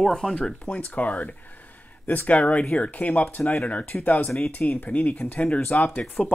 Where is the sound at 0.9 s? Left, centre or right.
Left.